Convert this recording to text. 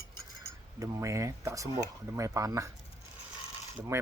Deme tok sembuh, deme panah. Deme.